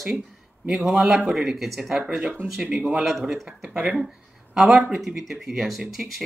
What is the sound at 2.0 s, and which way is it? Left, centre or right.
Speech, centre.